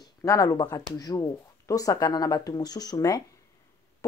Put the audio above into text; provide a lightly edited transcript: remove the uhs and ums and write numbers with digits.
Ngai nalobaka toujours, tosakana na bato mosusu, mais.